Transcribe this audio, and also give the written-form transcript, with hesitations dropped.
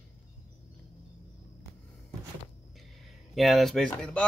Yeah, that's basically the box.